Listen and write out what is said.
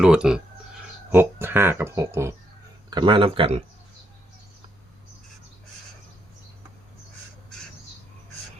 รูด 6 5กับ6กับมาน้ำกัน